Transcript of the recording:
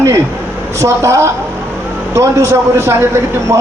स्वतः 2 दिवसापूर्वी सांगितलं की ती.